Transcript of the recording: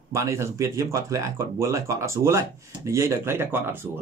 បានន័យថាសម្ពាធឈាមគាត់ធ្លាក់ហើយ គាត់វិលហើយ គាត់អត់ស្រួលហើយ។ និយាយដោយខ្លីថាគាត់អត់ស្រួល។